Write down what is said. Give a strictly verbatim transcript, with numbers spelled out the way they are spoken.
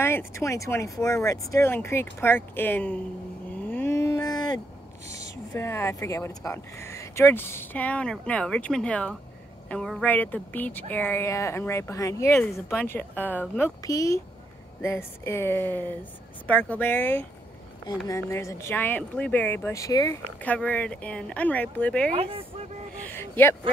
ninth, twenty twenty-four, we're at Sterling Creek Park in, uh, I forget what it's called, Georgetown, or no, Richmond Hill. And we're right at the beach area, and right behind here there's a bunch of milk pea. This is sparkleberry, and then there's a giant blueberry bush here covered in unripe blueberries. Are there blueberry bushes? Yep.